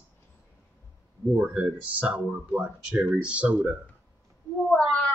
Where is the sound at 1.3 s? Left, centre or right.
Centre.